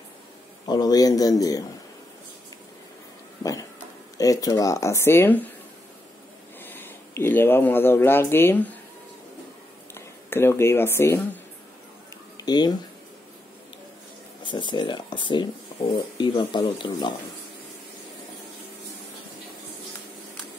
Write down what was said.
Os lo voy entendido. Bueno, esto va así. Y le vamos a doblar aquí. Creo que iba así. Y se será así o iba para el otro lado.